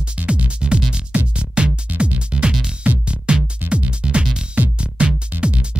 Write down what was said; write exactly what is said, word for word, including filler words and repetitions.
(no speech)